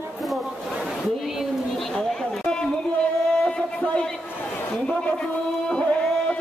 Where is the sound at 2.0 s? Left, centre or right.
Centre.